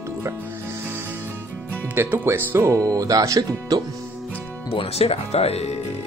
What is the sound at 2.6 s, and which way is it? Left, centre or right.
Speech, right.